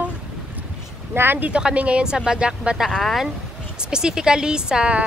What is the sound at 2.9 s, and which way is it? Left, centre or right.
Speech, centre.